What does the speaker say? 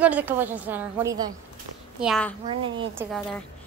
Go to the collision center. What do you think? Yeah, we're gonna need to go there.